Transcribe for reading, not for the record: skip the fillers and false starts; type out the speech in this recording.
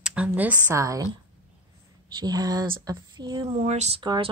On this side, she has a few more scars.